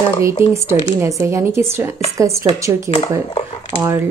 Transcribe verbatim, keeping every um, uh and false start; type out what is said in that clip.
Rating steadiness है, यानी कि इसका स्ट्रक्चर के ऊपर और।